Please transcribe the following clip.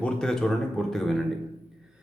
పూర్తిగా చూడండి, పూర్తిగా వినండి.